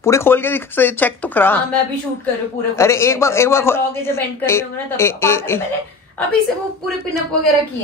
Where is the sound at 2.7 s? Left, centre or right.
Centre.